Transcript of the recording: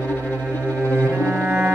(no speech)